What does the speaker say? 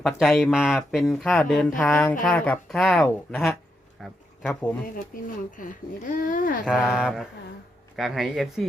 ปัจจัยมาเป็นค่าเดินทางค่ากับข้าวนะฮะ ครับ ครับผม ได้รับพี่น้องค่ะ นี่เด้อ ครับ ค่ะ กลางให้ FC